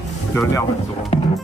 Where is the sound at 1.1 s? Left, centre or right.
Centre.